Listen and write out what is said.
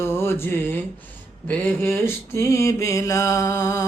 যে বেহেশতি বেলাল।